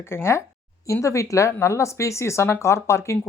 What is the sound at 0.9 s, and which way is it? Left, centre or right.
Speech, left.